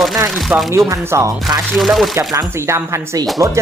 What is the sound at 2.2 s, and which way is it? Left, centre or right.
Speech, right.